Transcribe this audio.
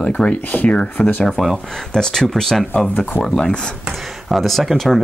Like right here for this airfoil, that's 2% of the chord length. The second term